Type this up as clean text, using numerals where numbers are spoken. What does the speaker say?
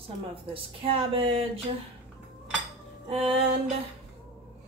Some of this cabbage, and